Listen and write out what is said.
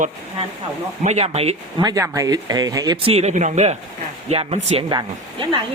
งานเขาเนาะ มาย้ำให้ FC ได้พี่น้องเด้อ ค่ะ ย่านมันเสียงดัง ยังไง